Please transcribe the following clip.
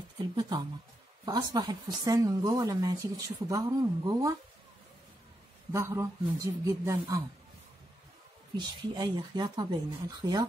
البطانة. فأصبح الفستان من جوه لما هتيجي تشوفوا ظهره من جوه، ظهره نضيف جدا اهو، مفيش فيه اي خياطة باينة. الخياطة.